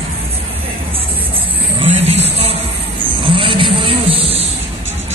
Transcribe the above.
Ready stop, ready for use.